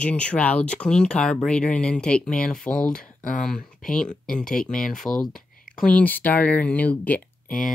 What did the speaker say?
Engine shrouds, clean carburetor and intake manifold, paint intake manifold, clean starter, new